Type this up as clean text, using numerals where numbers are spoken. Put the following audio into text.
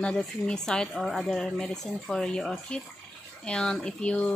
Another fungicide or other medicine for your orchid. And if you